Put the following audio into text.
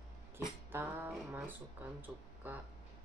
Kita masukkan cuka.